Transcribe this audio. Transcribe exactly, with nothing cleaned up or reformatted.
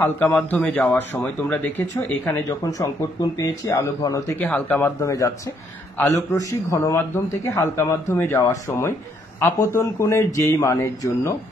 হালকা মাধ্যমে যাওয়ার সময় তোমরা দেখেছো এখানে যখন সংকট কোণ পেয়েছি, আলো ঘন থেকে হালকা মাধ্যমে যাচ্ছে, আলোকরশ্মি ঘন মাধ্যম থেকে হালকা মাধ্যমে যাওয়ার সময় আপতন কোণের যেই মানের জন্য।